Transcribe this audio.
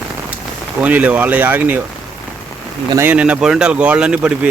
పోనీలే వాళ్ళ యాగిని ఇంకా నయం, నిన్న పడి ఉంటే వాళ్ళ గోడలన్నీ పడిపోయాయి.